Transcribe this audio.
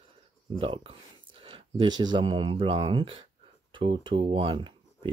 Dog. This is a Montblanc 221.